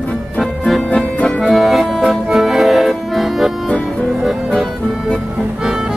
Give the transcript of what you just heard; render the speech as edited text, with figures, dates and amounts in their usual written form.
(no speech)